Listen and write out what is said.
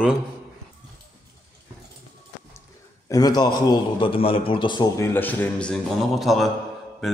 Evə daxil olduqda deməli burada solda yerləşir evimizin qonaq otağı. Belə.